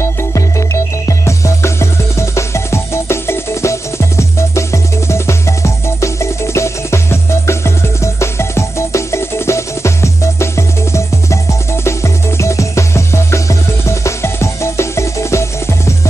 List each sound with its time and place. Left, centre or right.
0.0 s music: left